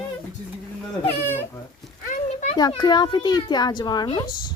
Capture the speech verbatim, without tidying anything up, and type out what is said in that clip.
Bir çizgi filmden herhalde bu. Ya kıyafete ihtiyacı varmış.